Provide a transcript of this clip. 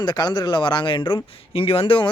இந்த கலந்தரையில் வராங்க என்றும், இங்கே வந்தவங்க.